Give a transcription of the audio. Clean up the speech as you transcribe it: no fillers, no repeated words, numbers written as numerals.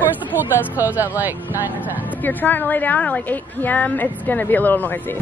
Of course, the pool does close at like 9 or 10. If you're trying to lay down at like 8 p.m., it's going to be a little noisy.